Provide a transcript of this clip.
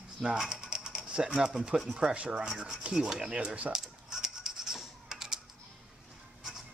It's not setting up and putting pressure on your keyway on the other side.